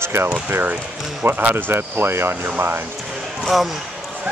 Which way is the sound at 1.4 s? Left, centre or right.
Right.